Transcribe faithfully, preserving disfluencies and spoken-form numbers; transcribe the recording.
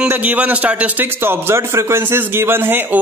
The given statistics, तो observed frequencies given है।